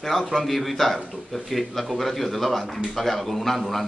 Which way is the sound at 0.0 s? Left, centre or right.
Centre.